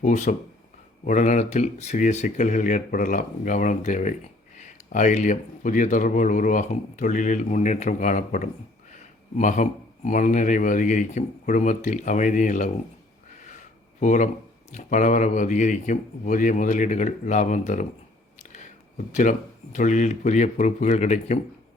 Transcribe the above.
பூசம், உடல்நலத்தில் சிறிய சிக்கல்கள் ஏற்படலாம், கவனம் தேவை. ஆயில்யம், புதிய தொடர்புகள் உருவாகும், தொழிலில் முன்னேற்றம் காணப்படும். மகம், மனநிறைவு அதிகரிக்கும், குடும்பத்தில் அமைதி நிலவும். பூரம், பணவரவு அதிகரிக்கும், புதிய முதலீடுகள் லாபம் தரும். உத்திரம், தொழிலில் புதிய பொறுப்புகள் கிடைக்கும்.